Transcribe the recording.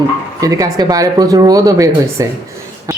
এদিকে আজকে বাইরে প্রচুর রোদও বের হয়েছে।